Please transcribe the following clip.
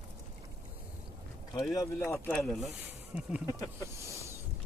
Kayaya bile atla hele lan.